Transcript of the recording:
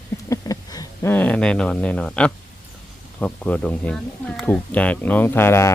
แน่นอนแน่นอนเอ้า ครอบครัวดงเฮงถูกจากน้องทาดา